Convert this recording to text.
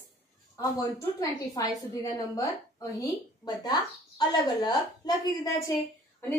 આ 1 ટુ 25 સુધીના નંબર અહીં બધા અલગ અલગ લખી દીધા છે. અને